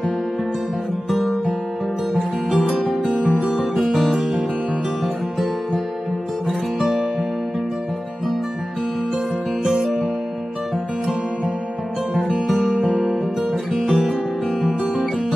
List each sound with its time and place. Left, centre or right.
1.1 s music: centre
3.3 s music: right
3.5 s music: centre
9.7 s music: centre
12.4 s music: centre
13.7 s music: centre